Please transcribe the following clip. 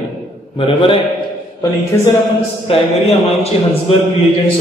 बरोबर आहे. पण इथे जर आपण प्रायमरी अमाइनची हन्सबर्ग रिएजंट.